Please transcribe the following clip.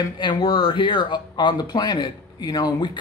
And we're here on the planet, you know, and we